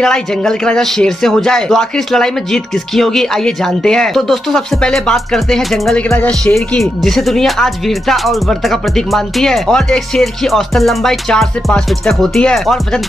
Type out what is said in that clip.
लड़ाई जंगल के राजा शेर से हो जाए तो आखिर इस लड़ाई में जीत किसकी होगी, आइए जानते हैं। तो दोस्तों सबसे पहले बात करते हैं जंगल के राजा शेर की, जिसे दुनिया आज वीरता और उर्वरता का प्रतीक मानती है। और एक शेर की औसतन लंबाई 4 से 5 फीट तक होती है और वजन।